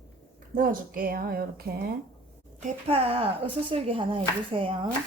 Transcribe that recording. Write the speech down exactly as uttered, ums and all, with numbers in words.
넣어줄게요. 요렇게 대파 으스슬기 하나 해주세요.